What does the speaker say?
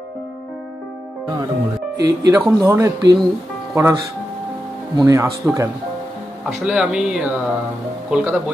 এরকম ধরনের পেন করার মনে আসলো কেন? আসলে আমি কলকাতা বই